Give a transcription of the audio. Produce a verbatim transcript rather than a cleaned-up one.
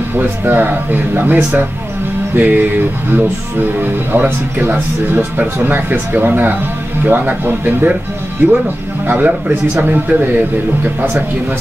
Puesta en la mesa de los eh, ahora sí que las, eh, los personajes que van a que van a contender y bueno, hablar precisamente de, de lo que pasa aquí en nuestra.